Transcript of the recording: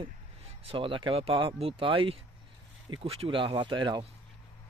Só daquela para botar e costurar a lateral.